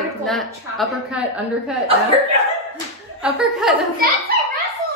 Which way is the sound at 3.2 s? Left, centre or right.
Centre.